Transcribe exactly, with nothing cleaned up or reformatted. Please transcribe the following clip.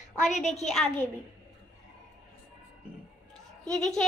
और ये देखिए आगे भी, ये देखिए।